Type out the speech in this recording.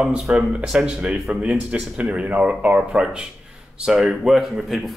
Comes from essentially from the interdisciplinary in our approach. So working with people.